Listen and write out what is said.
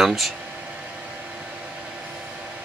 Hands.